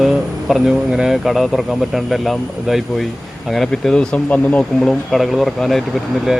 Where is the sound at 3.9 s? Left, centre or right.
Centre.